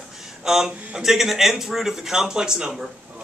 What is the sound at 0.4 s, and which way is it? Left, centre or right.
A man's voice, centre.